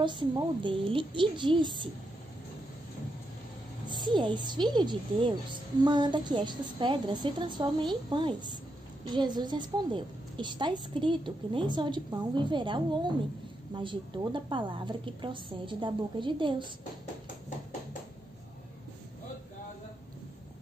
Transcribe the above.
Aproximou dele e disse: Se és filho de Deus, manda que estas pedras se transformem em pães. Jesus respondeu: Está escrito que nem só de pão viverá o homem, mas de toda palavra que procede da boca de Deus.